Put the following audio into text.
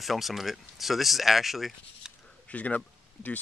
Film some of it. So this is Ashley. She's gonna do